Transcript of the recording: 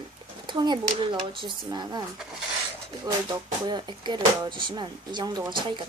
통에 물을 넣어주셨으면은 이걸 넣고요. 액괴를 넣어주시면 이 정도가 차이가.